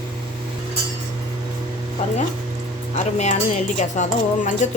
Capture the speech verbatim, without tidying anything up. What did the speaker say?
பாருங்கள், அருமையான நெல்லிக்காய் சாதம். மஞ்சள்.